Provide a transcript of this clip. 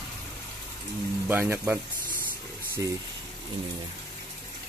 Banyak banget sih ininya.